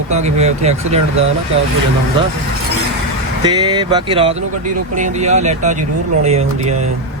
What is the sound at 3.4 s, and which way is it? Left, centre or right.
Speech, centre.